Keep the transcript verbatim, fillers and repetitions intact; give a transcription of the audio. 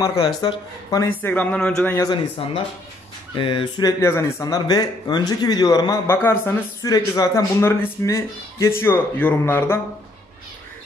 Arkadaşlar bana Instagram'dan önceden yazan insanlar, e, sürekli yazan insanlar ve önceki videolarıma bakarsanız sürekli zaten bunların ismi geçiyor yorumlarda.